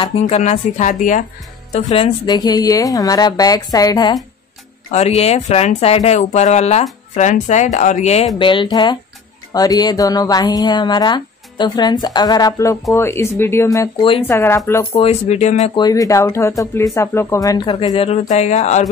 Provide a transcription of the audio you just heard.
Marking करना सिखा दिया। तो फ्रेंड्स देखिए, ये हमारा बैक साइड है और ये फ्रंट साइड है, ऊपर वाला फ्रंट साइड, और ये बेल्ट है और ये दोनों बाही है हमारा। तो फ्रेंड्स अगर आप लोग को इस वीडियो में कोई भी डाउट हो तो प्लीज़ आप लोग कमेंट करके ज़रूर बताइएगा। और।